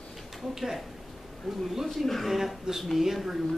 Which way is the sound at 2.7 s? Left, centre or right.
Right.